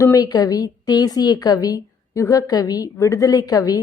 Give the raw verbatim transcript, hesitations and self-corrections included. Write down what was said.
புதுமைக்கவி, தேசியக்கவி, யுகக்கவி, விடுதலைக்கவி.